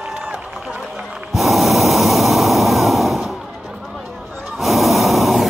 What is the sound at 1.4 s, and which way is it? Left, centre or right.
Breathing, centre.